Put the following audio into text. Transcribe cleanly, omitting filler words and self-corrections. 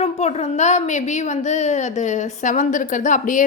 போட்டிருந்தா மேபி வந்து அது செவந்திருக்கிறது அப்படியே.